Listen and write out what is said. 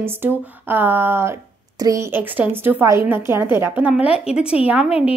To 3, x tends to 5 എന്നൊക്കെയാണ് തരിക. അപ്പോൾ നമ്മൾ ഇത് ചെയ്യാൻ വേണ്ടി.